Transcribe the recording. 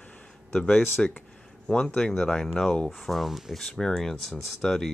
The basic one thing that I know from experience and study